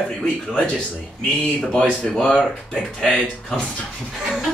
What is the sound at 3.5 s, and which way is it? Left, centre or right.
Speech, centre.